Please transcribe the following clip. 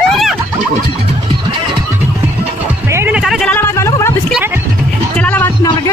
भैया इन्होंने जलालाबाद वालों को बड़ा मुश्किल है, जलालाबाद नाम रख।